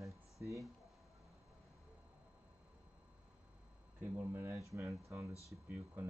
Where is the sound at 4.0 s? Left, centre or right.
Right.